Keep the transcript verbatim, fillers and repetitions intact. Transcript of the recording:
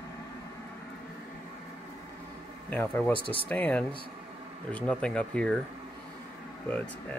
Now if I was to stand, there's nothing up here, but